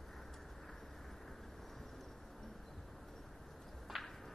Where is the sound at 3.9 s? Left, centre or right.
Centre.